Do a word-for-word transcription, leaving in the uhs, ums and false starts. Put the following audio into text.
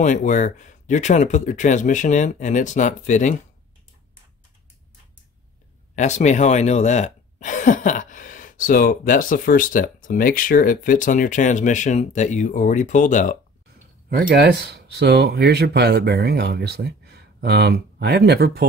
Point where you're trying to put your transmission in and it's not fitting. Ask me how I know that. So that's the first step, to make sure it fits on your transmission that you already pulled out. All right guys, so here's your pilot bearing, obviously. Um, I have never pulled